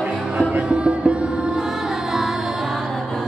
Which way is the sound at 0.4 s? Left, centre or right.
Right.